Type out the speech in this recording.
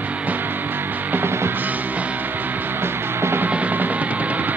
(no speech)